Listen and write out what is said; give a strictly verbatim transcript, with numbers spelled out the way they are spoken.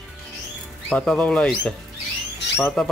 Pata dobladita. Pata.